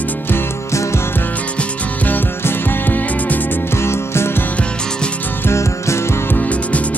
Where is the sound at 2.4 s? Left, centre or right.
Left.